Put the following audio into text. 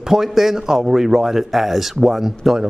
Point then, I'll rewrite it as 1, 9.